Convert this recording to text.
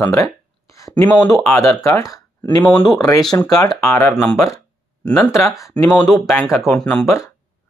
ಅಂದರೆ ನಿಮ್ಮ ಒಂದು ಆಧಾರ್ ಕಾರ್ಡ್, ನಿಮ್ಮ ಒಂದು ration card RR number, ನಂತರ ನಿಮ್ಮ ಒಂದು bank account number.